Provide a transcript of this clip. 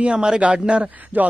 हमारे गार्डनर जो।